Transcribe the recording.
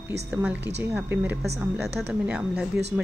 इस्तेमाल कीजिए। यहाँ पे मेरे पास आंवला था तो मैंने आंवला भी उसमें।